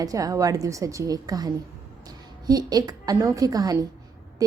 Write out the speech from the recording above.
वाढदिवसाची एक कहाणी. ही एक अनोखी कहाणी. ते.